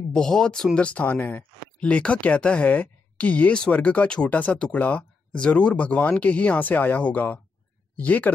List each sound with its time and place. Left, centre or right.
0.1 s speech: centre